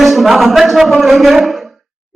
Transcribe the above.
ನಾನು ಅಧ್ಯಕ್ಷ ಅಂದ್ರೆ ಹೆಂಗೆ?